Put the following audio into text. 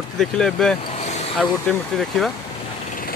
ମୂର୍ତ୍ତି ଦେଖିଲେ, ଏବେ ଆଉ ଗୋଟିଏ ମୂର୍ତ୍ତି ଦେଖିବା।